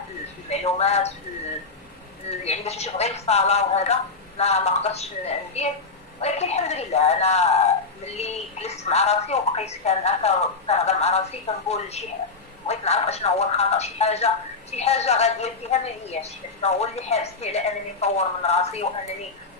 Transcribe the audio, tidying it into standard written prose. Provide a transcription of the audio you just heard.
في المعلومات، يعني باش نشوف غير الفصاله وهذا ما قدرتش ندير. ولكن الحمد لله أنا ملي جلست مع راسي وبقيت كان هكا كنهضر مع راسي كنقول شي بغيت نعرف اشنو هو الخطأ، شي حاجة غادية فيها ما هياش، شنو هو اللي حابسني على انني نطور من راسي وانني.